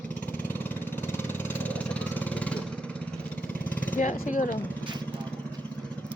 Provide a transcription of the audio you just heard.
Yeah, siguro.